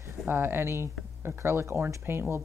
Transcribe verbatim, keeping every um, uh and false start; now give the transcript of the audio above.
Uh, any acrylic orange paint will